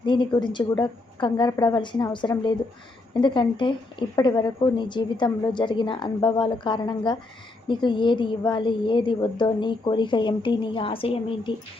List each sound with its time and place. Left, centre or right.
0.0 s a woman's voice: left